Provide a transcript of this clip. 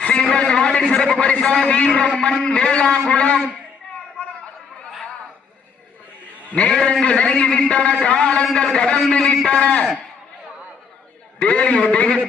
சிறப்பு பரிசாக வீரம்மன் வேளாங்குளம். நேரங்கள் நெருங்கி விட்டன, காலங்கள் கடந்து விட்டன. தேவி.